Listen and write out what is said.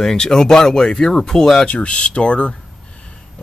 Things. Oh, by the way, if you ever pull out your starter,